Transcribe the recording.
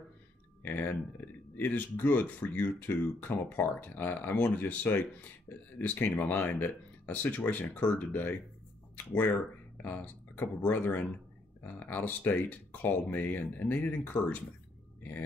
And it is good for you to come apart. I want to just say, this came to my mind, that a situation occurred today where a couple of brethren out of state called me and needed encouragement.